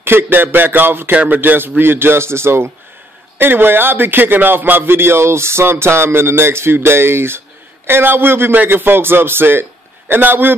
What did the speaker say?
Kick that back off. The camera just readjusted. So anyway, I'll be kicking off my videos sometime in the next few days, and I will be making folks upset, and I will